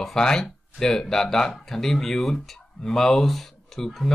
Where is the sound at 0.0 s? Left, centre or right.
Centre.